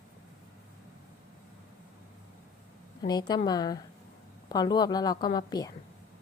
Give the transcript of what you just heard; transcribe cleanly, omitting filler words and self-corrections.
อันนี้จะมา พอรวบแล้วเราก็มาเปลี่ยน